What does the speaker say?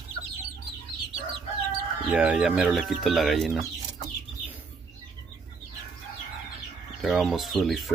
Ya mero le quito la gallina. They're almost fully fed.